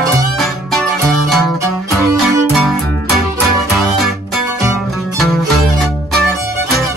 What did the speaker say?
(no speech)